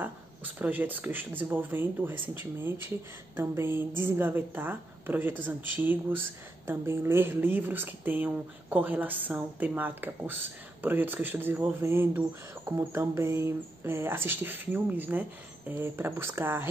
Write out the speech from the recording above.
Os projetos que eu estou desenvolvendo recentemente, também desengavetar projetos antigos, também ler livros que tenham correlação temática com os projetos que eu estou desenvolvendo, como também assistir filmes, né, para buscar.